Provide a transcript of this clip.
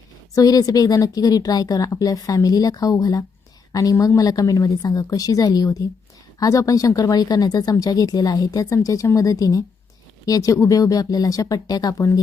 सो ही recipe एकदा नक्की घरी ट्राय करा, आपल्या फॅमिलीला खाऊ घाला आणि मग मला कमेंटमध्ये सांगा कशी झाली होती. हा जो आपण शंकरपाळी करण्याचा चमचा घेतलेला आहे, त्या चमच्याच्या मदतीने याचे उभे उभे आपल्याला अशा पट्ट्या कापून.